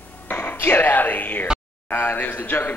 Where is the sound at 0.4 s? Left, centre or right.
Left.